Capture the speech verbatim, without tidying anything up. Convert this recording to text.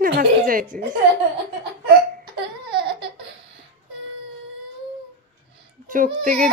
না হাসতে চাইছিস? চোখ থেকে।